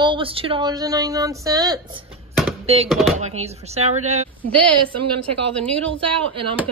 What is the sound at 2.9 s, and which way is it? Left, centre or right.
Speech, centre.